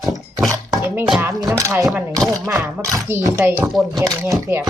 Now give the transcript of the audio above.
เห็นแมงดามันอยู่นำไข่มันนี่ งมมา มาจี่ใส่ป่นเห็ดนี่แฮงแซ่บ